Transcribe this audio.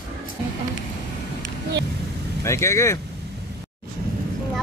Naik ke?